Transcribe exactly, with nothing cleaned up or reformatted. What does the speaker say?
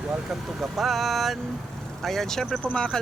Welcome to Gapan! Ayan, syempre po mga.